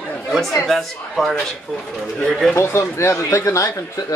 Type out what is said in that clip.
What's the best part I should pull from? You're good? Pull some, yeah, just take the knife and